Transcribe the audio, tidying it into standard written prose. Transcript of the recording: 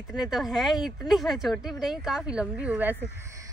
इतने तो है, इतनी मैं छोटी भी नहीं, काफ़ी लंबी हूँ वैसे।